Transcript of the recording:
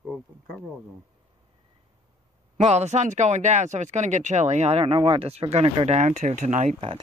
Go and put my coveralls on. Well, the sun's going down, so it's going to get chilly. I don't know what it's going to go down to tonight, but.